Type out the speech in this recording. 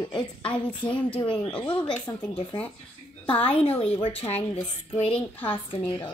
It's Ivy. Today I'm doing a little bit something different. Finally, we're trying the squid ink pasta noodles.